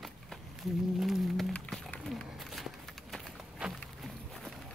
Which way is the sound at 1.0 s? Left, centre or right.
Centre.